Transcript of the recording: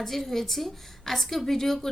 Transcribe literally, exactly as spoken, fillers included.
হাজির হয়েছি। আজকে ভিডিও।